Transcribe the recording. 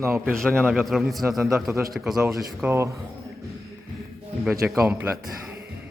Na opierzenia na wiatrownicy na ten dach to też tylko założyć w koło i będzie komplet.